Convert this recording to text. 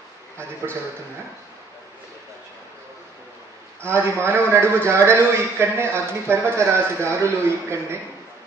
అది ఇప్పుడు చదువుతున్నా. ఆది మానవు నడుగు జాడలు ఇక్కడనే, అగ్ని పర్వత రాశి దారులు ఇక్కడనే.